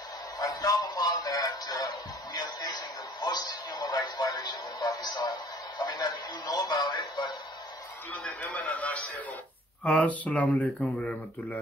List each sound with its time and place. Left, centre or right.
0.4 s speech: left
8.1 s speech: centre